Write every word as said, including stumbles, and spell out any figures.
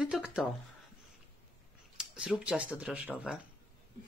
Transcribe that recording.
Ty to kto? Zrób ciasto drożdżowe.